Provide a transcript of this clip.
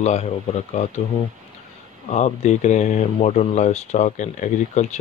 वबरकातुहू। आप देख रहे हैं modern livestock and agriculture.